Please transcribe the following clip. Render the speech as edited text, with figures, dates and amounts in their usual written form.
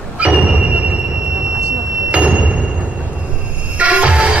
足の角度。